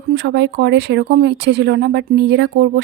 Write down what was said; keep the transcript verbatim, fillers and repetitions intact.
সবাই করে সেরকম ইচ্ছে ছিল না, বাট নিজেরা করবো।